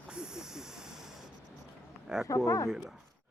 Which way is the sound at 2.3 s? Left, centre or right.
Left.